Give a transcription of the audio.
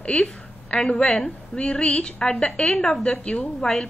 If and when we reach at the end of the queue while